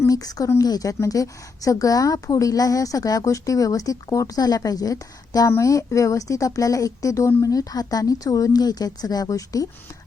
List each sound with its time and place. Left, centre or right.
0.1 s a woman's voice: left
5.5 s a woman's voice: left